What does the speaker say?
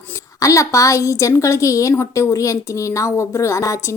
ಅಲ್ಲಪ್ಪ, ಈ ಜನಗಳಿಗೆ ಏನು ಹೊಟ್ಟೆ ಉರಿ ಅಂತೀನಿ. ನಾವು ಒಬ್ರು ಅಲ್ಲ.